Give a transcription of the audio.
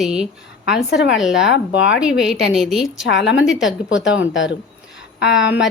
Ulcer వల్ల body weight అనేది చాలామంది తగ్గిపోతూ ఉంటారు. మరి.